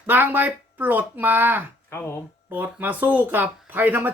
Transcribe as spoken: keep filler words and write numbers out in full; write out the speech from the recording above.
บางใบปลดมา ครับผม ปลดมาสู้กับภัยธรรม